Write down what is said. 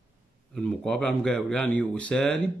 المقابل على المجاور، يعني سالب.